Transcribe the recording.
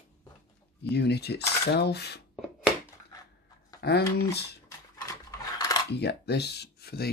Unit itself, and you get this for the